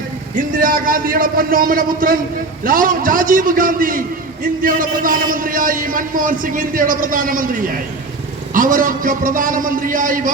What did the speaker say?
ഇന്ദിരാഗാന്ധിയുടെ പൊന്നോമന പുത്രൻ രാജീവ് ഗാന്ധി ഇന്ത്യയുടെ പ്രധാനമന്ത്രിയായി, മൻമോഹൻ സിംഗ് ഇന്ത്യയുടെ പ്രധാനമന്ത്രിയായി. അവരൊക്കെ പ്രധാനമന്ത്രിയായി.